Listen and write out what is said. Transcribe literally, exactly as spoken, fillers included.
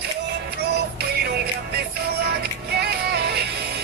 Proof we don't got this on lock, yeah.